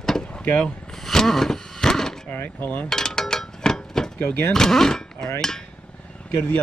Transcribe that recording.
Go. All right, hold on. Go again. All right. Go to the